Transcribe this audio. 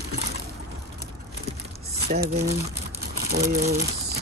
7 oils.